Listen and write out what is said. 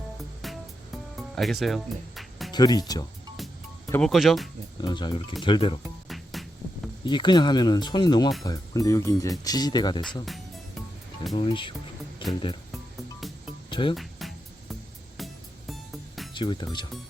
알겠어요? 네. 결이 있죠. 해볼 거죠? 네. 자, 이렇게 결대로. 이게 그냥 하면은 손이 너무 아파요. 근데 여기 이제 지지대가 돼서 이런 식으로 결대로. 저요? 지고 있다, 그죠?